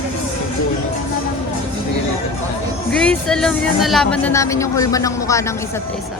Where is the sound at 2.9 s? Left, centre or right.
Centre.